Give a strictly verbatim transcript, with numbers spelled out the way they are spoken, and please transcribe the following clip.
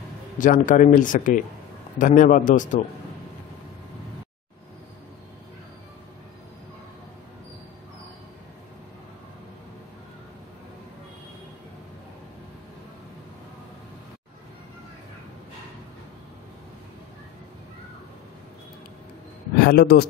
जानकारी मिल सके। धन्यवाद दोस्तों। हेलो दोस्तों।